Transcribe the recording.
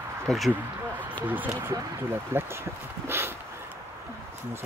Pas que je sorte de la plaque. Sinon ça